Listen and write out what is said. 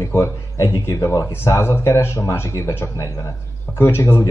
Amikor egyik évben valaki 100-at keres, a másik évben csak 40-et. A költség az